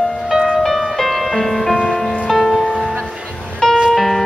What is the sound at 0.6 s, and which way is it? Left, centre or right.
Music, centre.